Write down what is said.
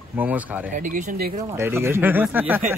मोमोज खा रहे हैं। डेडिकेशन देख रहे हो? डेडिकेशन।